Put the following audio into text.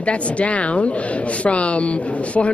That's down from 400.